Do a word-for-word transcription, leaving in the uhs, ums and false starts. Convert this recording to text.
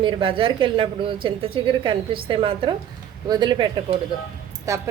మీరు బజార్కి వెళ్ళినప్పుడు చింత చిగురు కనిపిస్తే మాత్రం వదిలిపెట్టకూడదు. తప్ప.